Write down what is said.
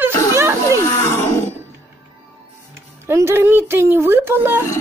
Бессмертный! Эндермита не выпало.